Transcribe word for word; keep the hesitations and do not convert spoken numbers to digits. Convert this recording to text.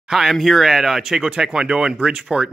Hi, I'm here at uh, Chaego Taekwondo in Bridgeport,